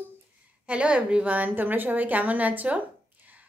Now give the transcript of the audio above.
Hello everyone, তোমরা সবাই কেমন আছো?